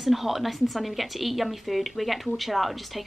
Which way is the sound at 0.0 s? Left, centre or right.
Centre.